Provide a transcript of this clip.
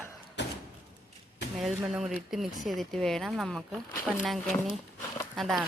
മേൽമണ്ണും കൂടി ഇട്ട് മിക്സ് ചെയ്തിട്ട് വേണം നമുക്ക് പൊന്നാങ്കണ്ണി നടാൻ.